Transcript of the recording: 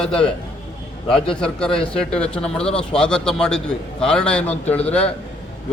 ಇದ್ದಾವೆ. ರಾಜ್ಯ ಸರ್ಕಾರ SIT ರಚನೆ ಮಾಡಿದ್ರೆ ನಾವು ಸ್ವಾಗತ ಮಾಡಿದ್ವಿ. ಕಾರಣ ಏನು ಅಂತ ಹೇಳಿದ್ರೆ,